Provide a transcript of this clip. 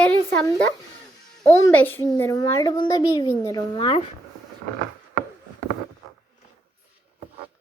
Hesabımda 15 winner'ım vardı. Bunda 1 winner'ım var.